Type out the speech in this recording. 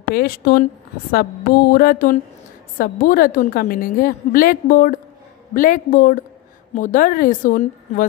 पेश तुन, सब्बूरतुन। सब्बूरतुन का मीनिंग है black board, black board. मुदर्रिसुन।